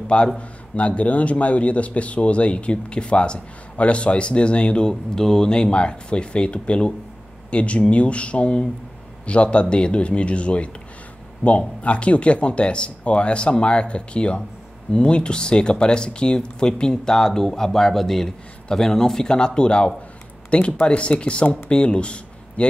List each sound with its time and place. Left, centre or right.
0.4 s speech: left
5.1 s speech: centre; by 22.7 s left